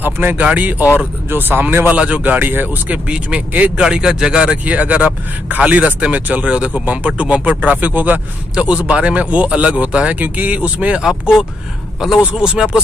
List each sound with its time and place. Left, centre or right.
0.0 s speech: right
0.4 s speech: right
0.9 s speech: right
1.9 s speech: right
2.2 s speech: right
2.9 s speech: right
3.7 s speech: centre
4.6 s speech: right
11.0 s speech: centre
12.4 s speech: centre